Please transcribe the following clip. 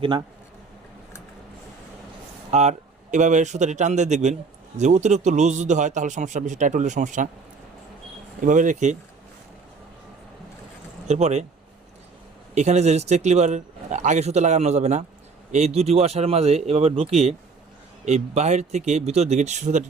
কিনা। আর এভাবে সুতাটি টান দিয়ে দেখবেন যে অতিরিক্ত লুজ যদি হয় তাহলে সমস্যা, বেশি টাইট হলে সমস্যা। এভাবে রেখে এরপরে এখানে যে চেক লিভার আগে সুতা লাগানো যাবে না, এই দুটি ওয়াশারের মাঝে এভাবে ঢুকিয়ে এই বাইরের থেকে ভিতর দিকে সুতাটি।